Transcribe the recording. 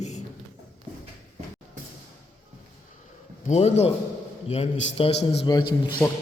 Bu arada yani isterseniz belki mutfak.